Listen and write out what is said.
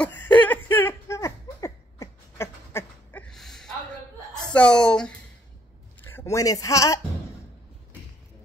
So when it's hot,